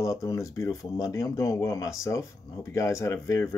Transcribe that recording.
Out there on this beautiful Monday. I'm doing well myself. I hope you guys had a very, very